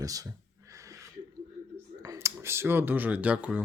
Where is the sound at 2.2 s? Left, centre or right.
Right.